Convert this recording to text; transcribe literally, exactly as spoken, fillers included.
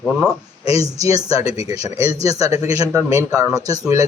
SGS certification. SGS সার্টিফিকেশনটার main কারণ হচ্ছে সুইলাই।